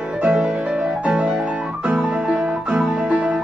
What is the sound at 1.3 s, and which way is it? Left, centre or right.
Piano, centre.